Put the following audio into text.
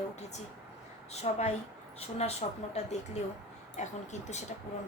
উঠেছি। সবাই সোনার স্বপ্নটা দেখলেও এখন কিন্তু সেটা পূরণ।